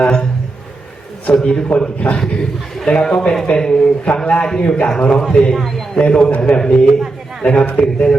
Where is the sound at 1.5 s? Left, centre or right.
Left.